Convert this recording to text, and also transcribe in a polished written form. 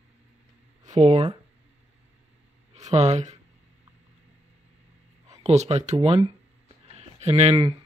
4, 5, goes back to 1. And then